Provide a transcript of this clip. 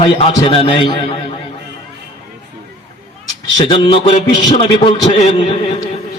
ভাই আছে না নেই? সেজন্য করে বিশ্বনবী বলছেন,